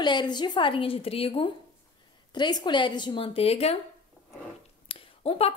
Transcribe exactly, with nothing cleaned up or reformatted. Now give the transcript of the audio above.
Colheres de farinha de trigo, três colheres de manteiga, um pacote.